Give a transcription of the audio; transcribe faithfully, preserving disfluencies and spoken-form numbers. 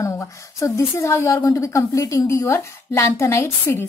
होगा। So this is how you are going to be completing your lanthanide series.